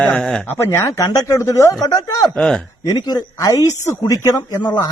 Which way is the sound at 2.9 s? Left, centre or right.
Left.